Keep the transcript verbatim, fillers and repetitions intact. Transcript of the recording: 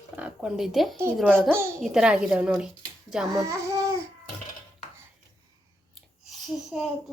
ಹಾಕ್ಕೊಂಡಿದ್ದೆ. ಇದ್ರೊಳಗೆ ಈ ಥರ ಆಗಿದ್ದಾವೆ ನೋಡಿ ಜಾಮೂನ್.